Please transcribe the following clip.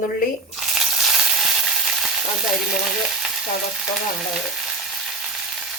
ഉള്ളി, കാന്താരിമുളക് ചതച്ചതാണത്.